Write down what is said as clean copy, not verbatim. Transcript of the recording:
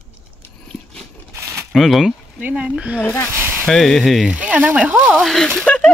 Oi, gong. Ni nai ni. Hey, hey. Ni nang mai ho.